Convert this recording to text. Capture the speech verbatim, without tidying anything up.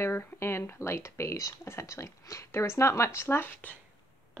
And light beige, essentially. There was not much left.